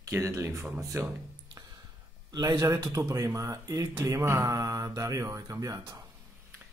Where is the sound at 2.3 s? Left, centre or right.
Right.